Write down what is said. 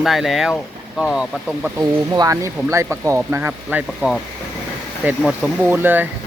ได้แล้วก็ประตูเมื่อวานนี้ผมไล่ประกอบนะครับ ไล่ประกอบ เสร็จหมดสมบูรณ์เลย